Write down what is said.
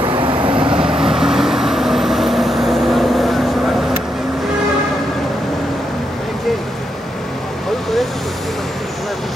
(no speech)